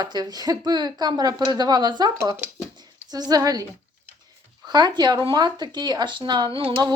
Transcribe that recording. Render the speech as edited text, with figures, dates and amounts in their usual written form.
Якби камера передавала запах, це взагалі. В хаті аромат такий аж на.